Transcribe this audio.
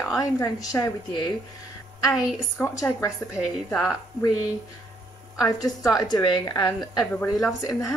I am going to share with you a Scotch egg recipe that I've just started doing and everybody loves it in the